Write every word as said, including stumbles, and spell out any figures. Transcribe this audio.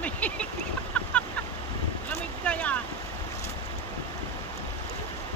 Lamig kaya.